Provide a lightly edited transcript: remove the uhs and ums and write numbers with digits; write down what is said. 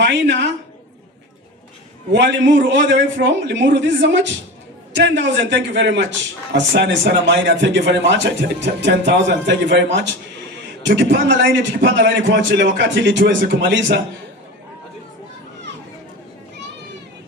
Maina wa Limuru, all the way from Limuru. This is how much? 10,000. Thank you very much. Asante sana Maina, thank you very much. 10,000, thank you very much. Tukipanga laini kwa ajili ya wakati ili tuweze kumaliza.